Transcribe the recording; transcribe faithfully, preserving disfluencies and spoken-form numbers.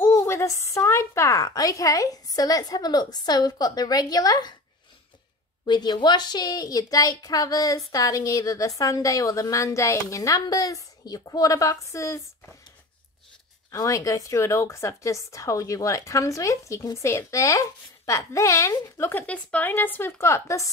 Oh, with a sidebar. Okay, so let's have a look. So we've got the regular with your washi, your date covers, starting either the Sunday or the Monday, and your numbers, your quarter boxes. I won't go through it all because I've just told you what it comes with. You can see it there. But then, look at this bonus. We've got the